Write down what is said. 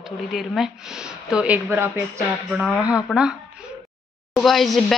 थोड़ी देर में। तो एक बार आप एक चाट बनाओ हाँ अपना। तो गाइस।